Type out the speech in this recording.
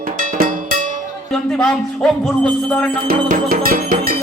ওম ভূর্ভুবস্বরণ্যং।